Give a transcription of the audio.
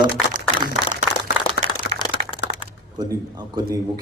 కొన్ని కొన్ని.